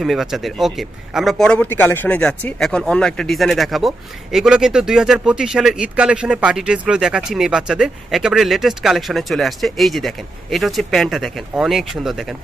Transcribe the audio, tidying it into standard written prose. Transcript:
মেয়ে বাচ্চাদের। ওকে, আমরা পরবর্তী কালেকশনে যাচ্ছি। এখন অন্য একটা ডিজাইনে দেখাবো। এগুলো কিন্তু 2025 সালের ঈদ কালেকশনে পার্টি ড্রেসগুলো দেখাচ্ছি মেয়ে বাচ্চাদের, একেবারে লেটেস্ট কালেকশনে চলে আসছে। এই যে দেখেন, এটা হচ্ছে প্যান্টটা দেখেন, অনেক সুন্দর দেখেন।